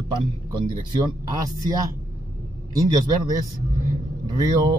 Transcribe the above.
Con dirección hacia Indios Verdes, Río